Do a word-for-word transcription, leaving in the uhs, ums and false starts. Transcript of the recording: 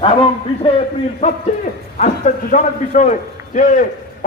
এবং বিশে এপ্রিল সবচেয়ে আশ্চর্যজনক বিষয় যে।